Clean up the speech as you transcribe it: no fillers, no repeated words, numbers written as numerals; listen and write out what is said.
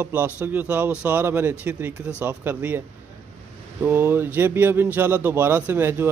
Plastic जो था वो सारा मैंने अच्छी तरीके से साफ़ कर दिया है। तो ये भी अब इंशाल्लाह दोबारा से मैं जो।